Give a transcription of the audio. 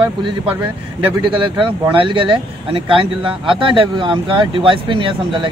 Police department, deputy collector भोंवडायले गेले आनी कांय दिलें ना. आतां आमकां DYSPन हें समजलें.